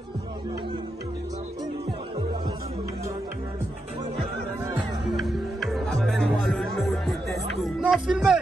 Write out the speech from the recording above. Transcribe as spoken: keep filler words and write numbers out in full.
Appelle-moi le nom de Testo. Non, filmez.